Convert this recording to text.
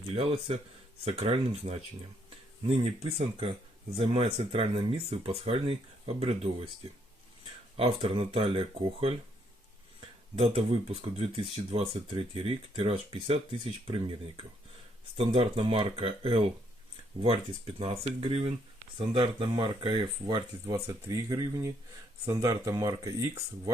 Наділялася сакральним значенням. Нині писанка займає центральне місце у пасхальній обрядовості. Автор Наталія Кохаль. Дата випуску 2023 рік, тираж 50 тисяч примірників. Стандартна марка L, вартість 15 гривень, стандартна марка F, вартість 23 гривні, стандартна марка X,